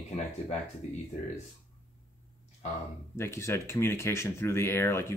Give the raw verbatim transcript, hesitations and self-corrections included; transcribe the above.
Connected back to the ether is, um, Like you said, communication through the air, like you.